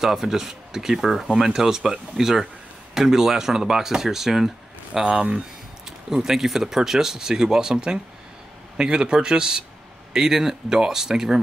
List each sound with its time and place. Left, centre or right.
0.0 s speech: centre
5.0 s speech: right
5.9 s speech: centre